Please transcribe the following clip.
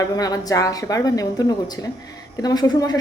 মানে আমার যা আসে বারবার নেমন্তন্ন করছিলেন, কিন্তু আমার শ্বশুরমশাই।